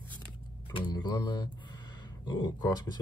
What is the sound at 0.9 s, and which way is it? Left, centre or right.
Speech, centre.